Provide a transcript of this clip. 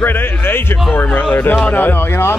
Great agent for him right there. No, no, no. You know,